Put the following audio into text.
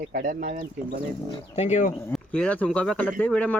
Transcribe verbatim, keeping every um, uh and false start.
ಕಡೆ ನಾವೇನು ತಿಂಬದೇ. Thank you. ಚೀಲ ತುಂಬ್ಕೋಬೇಕಲ್ಲ, ವಿಡಿಯೋ.